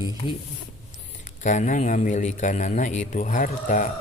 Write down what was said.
Kana ngamilikanana itu harta.